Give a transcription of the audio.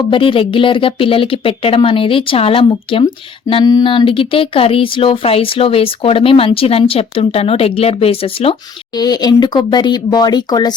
కొబ్బరి రెగ్యులర్గా పిల్లలకి పెట్టడం అనేది చాలా ముఖ్యం. నన్ను అడిగితే కర్రీస్లో, ఫ్రైస్లో వేసుకోవడమే మంచిదని చెప్తుంటాను రెగ్యులర్ బేసిస్లో. ఎండు కొబ్బరి బాడీ